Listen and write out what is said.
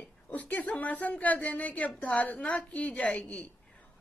उसके समर्थन कर देने की अवधारणा की जाएगी।